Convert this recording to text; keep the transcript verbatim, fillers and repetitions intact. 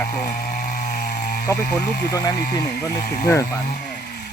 ลง ก็ไปขนลุกอยู่ตรงนั้นอีกทีหนึ่งก็นึกถึงความฝันเออ